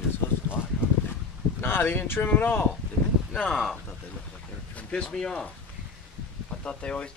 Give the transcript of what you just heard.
This hooves a lot, huh? Nah, they didn't trim them at all. Did they? No. I thought they looked like they were trimmed. Pissed me off. I thought they always.